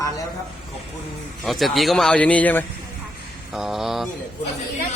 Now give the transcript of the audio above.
แล้วครับ ขอบคุณ อ๋อเศรษฐีก็มาเอาอยู่นี่ใช่ไหมอ๋อ นี่แหละคน